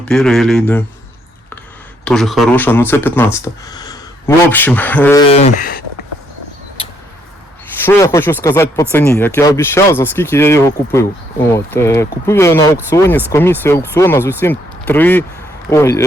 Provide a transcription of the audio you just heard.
Pirelli йде. Тоже хороша, ну це 15. В общем, що я хочу сказати по ціні? Як я обіцяв, за скільки я його купив. От, купив я його на аукціоні з комісією аукціону з усім 3, ой,